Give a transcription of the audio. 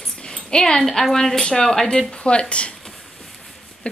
And I wanted to show, I did put the